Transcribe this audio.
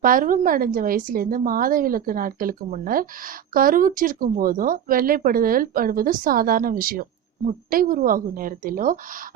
பருவம் அடைஞ்ச வயசுலேருந்து மாதவிலக்கு நாட்களுக்கு முன்னர் கருவுற்றிருக்கும் போதும் வெள்ளைப்படுதல் படுவது சாதாரண விஷயம். முட்டை உருவாகும் நேரத்திலோ.